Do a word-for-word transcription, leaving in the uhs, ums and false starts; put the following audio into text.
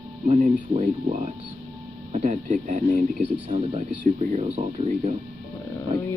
My name's Wade Watts. My dad picked that name because it sounded like a superhero's alter ego. Like